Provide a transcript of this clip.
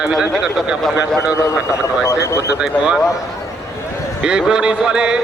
विनंती करतो की आपण व्यासपीठावर स्थानापन्न व्हायचे. कोणताई पवार 19 वाले.